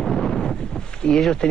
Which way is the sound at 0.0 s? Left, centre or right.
Centre.